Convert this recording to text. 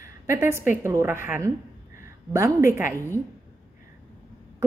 PTSP Kelurahan, Bank DKI,